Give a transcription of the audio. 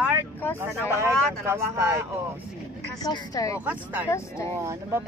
Custard. Tanawa ha, tanawa ha. Oh. Custard. Oh, custard. Custard. Oh, ano ba?